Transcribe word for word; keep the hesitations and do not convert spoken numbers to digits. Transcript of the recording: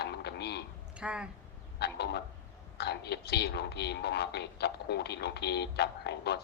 มันก็มี ค่ะ อันบ่มักคัน FC หลวงพี่บ่มักเลขจับคู่ที่หลวงพี่จับให้บ่